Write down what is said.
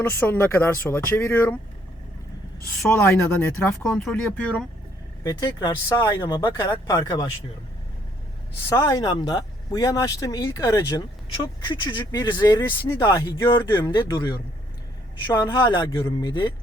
Sonuna kadar sola çeviriyorum. Sol aynadan etraf kontrolü yapıyorum ve tekrar sağ aynama bakarak parka başlıyorum. Sağ aynamda bu yanaştığım ilk aracın çok küçücük bir zerresini dahi gördüğümde duruyorum. Şu an hala görünmedi.